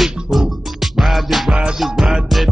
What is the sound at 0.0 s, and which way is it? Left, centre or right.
Music, centre.